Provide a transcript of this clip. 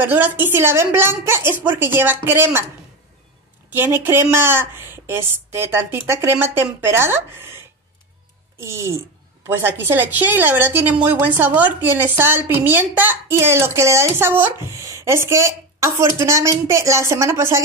Verduras. Y si la ven blanca es porque lleva crema. Tiene crema, tantita crema temperada. Y pues aquí se la eché y la verdad tiene muy buen sabor. Tiene sal, pimienta y lo que le da el sabor es que afortunadamente la semana pasada